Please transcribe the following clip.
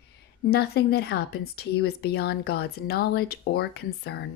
Nothing that happens to you is beyond God's knowledge or concern.